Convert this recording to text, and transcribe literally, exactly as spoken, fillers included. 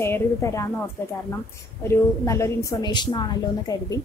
ചെയ്ത് തരാമെന്ന് ഓർത്ത്, കാരണം ഒരു നല്ലൊരു ഇൻഫർമേഷൻ ആണല്ലോ എന്ന് കരുതി.